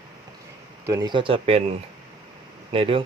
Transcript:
ตัวนี้ก็จะเป็น ในเรื่อง